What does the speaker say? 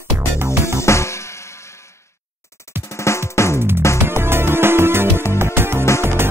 (no speech)